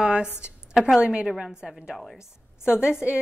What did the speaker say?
I probably made around $7. So this